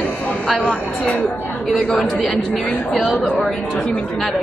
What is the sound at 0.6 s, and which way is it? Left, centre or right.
Speech, left.